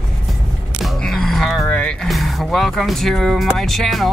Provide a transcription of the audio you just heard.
All right, welcome to my channel.